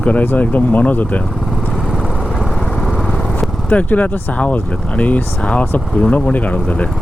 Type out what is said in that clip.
करायचं एकदम मनच होतं. फक्त ॲक्च्युली आता 6 वाजलेत आणि 6 वाजता पूर्णपणे काळोख झालं आहे.